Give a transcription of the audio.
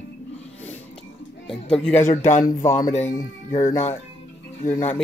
Like, you guys are done vomiting. You're not.